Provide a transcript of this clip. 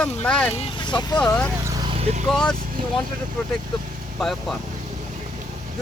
A man suffer because he wanted to protect the biopark.